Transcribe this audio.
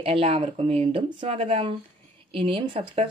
എല്ലാവർക്കും വീണ്ടും സ്വാഗതം. ഇനിയും സബ്സ്ക്രൈബ്